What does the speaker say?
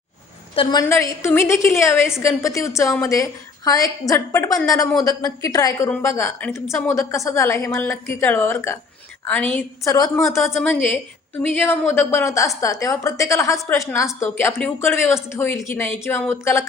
तर मंडळी, तुम्ही देखील यावेळेस गणपती उत्सवामध्ये हा एक झटपट बनणारा मोदक नक्की ट्राय करून बघा आणि तुमचा मोदक कसा झाला हे मला नक्की कळवा बरं का. आणि सर्वात महत्त्वाचं म्हणजे तुम्ही जेव्हा मोदक बनवत असता तेव्हा प्रत्येकाला हाच प्रश्न असतो की आपली उकड व्यवस्थित होईल की नाही किंवा मोदकाला.